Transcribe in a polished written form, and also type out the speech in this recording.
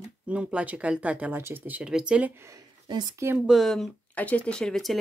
Nu-mi place calitatea la aceste șervețele. În schimb, aceste șervețele